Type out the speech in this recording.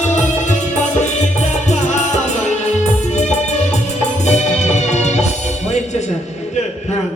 পতিত পাবন। হয়েছে স্যার। হ্যাঁ।